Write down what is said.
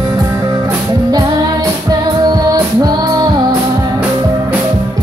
And I fell apart.